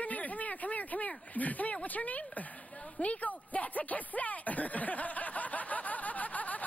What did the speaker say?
Your name? Come here, come here, come here. Come here. What's your name? Nico. That's a cassette.